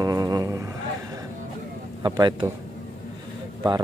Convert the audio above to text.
apa itu, para.